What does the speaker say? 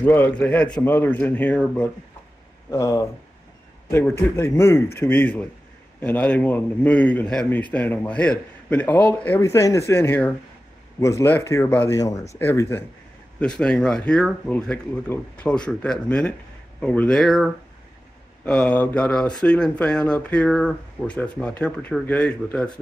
Rugs. They had some others in here, but they moved too easily, and I didn't want them to move and have me stand on my head. But everything that's in here was left here by the owners. Everything. This thing right here, we'll take a look a little closer at that in a minute. Over there, got a ceiling fan up here. Of course, that's my temperature gauge, but that's